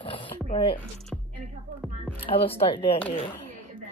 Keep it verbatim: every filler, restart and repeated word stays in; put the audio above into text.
Right? I would start down here.